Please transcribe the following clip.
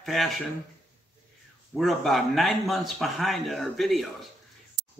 Fashion, we're about 9 months behind on our videos.